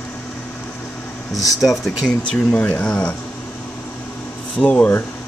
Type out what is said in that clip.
This is stuff that came through my floor.